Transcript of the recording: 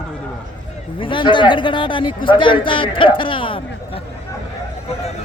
विजांचा गडगडाट आणि कुस्त्यांचा थरथराट.